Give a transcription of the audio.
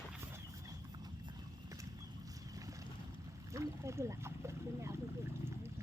ไปพุ่นละเป็นแนวไปพุ่น